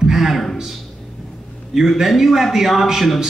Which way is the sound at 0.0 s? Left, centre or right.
Centre.